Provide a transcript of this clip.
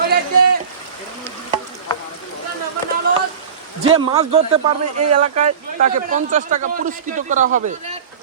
যে মাছ ধরতে পারবে এই এলাকায় তাকে 50 টাকা পুরস্কৃত করা হবে।